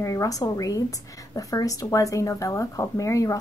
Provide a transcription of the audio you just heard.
Russell Reads. The first was a novella called Mary